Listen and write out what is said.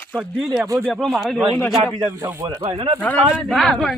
કદી લેબડો બેબડો મારે લેવો નથી. કાપી જા બીજા ઉભો રહે. ભાઈને ના, ના, ના.